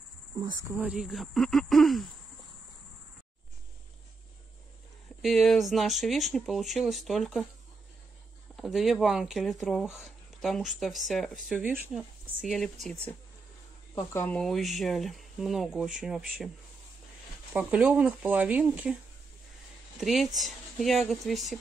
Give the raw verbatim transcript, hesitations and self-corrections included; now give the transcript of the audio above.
Москва-Рига. Из нашей вишни получилось только две банки литровых, потому что вся, всю вишню съели птицы, пока мы уезжали. Много очень вообще. Поклеванных, половинки, треть ягод висит.